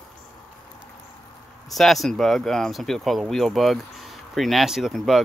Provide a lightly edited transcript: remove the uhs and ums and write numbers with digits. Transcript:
Assassin bug, some people call it a wheel bug. Pretty nasty looking bug.